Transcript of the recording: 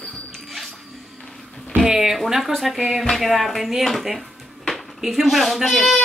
Una cosa que me quedaba pendiente, hice un preguntas y...